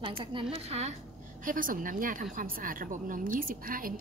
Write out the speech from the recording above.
หลังจากนั้นนะคะ ให้ผสมน้ำยาทำความสะอาดระบบนม 25 ml.